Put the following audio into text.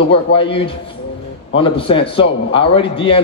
The work, right, Huge? 100%. So I already DM'd.